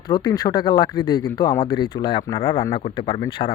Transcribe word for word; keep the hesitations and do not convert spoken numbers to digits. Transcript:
তিনশো টাকা লাকড়ি দিয়ে কিন্তু আমাদের এই চুলায় আপনারা রান্না করতে পারবেন সারা।